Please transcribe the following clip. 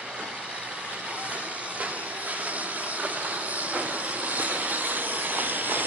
(no speech)